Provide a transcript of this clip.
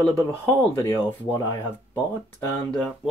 A little bit of a haul video of what I have bought, and